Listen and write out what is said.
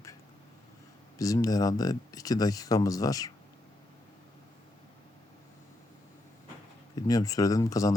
Bizim de herhalde 2 dakikamız var. Bilmiyorum süreden mi kazanacağız?